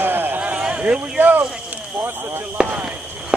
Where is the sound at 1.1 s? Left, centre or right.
Right.